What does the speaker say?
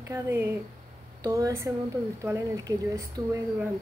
De todo ese mundo virtual en el que yo estuve durante.